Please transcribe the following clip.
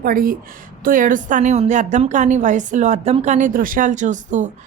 పడుతూ ఏడుస్తానే ఉంది. అర్థం కాని వయసులో అర్థం కాని దృశ్యాలు చూస్తూ.